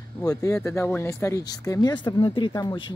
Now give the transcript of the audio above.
Вот, и это довольно историческое место. Внутри там очень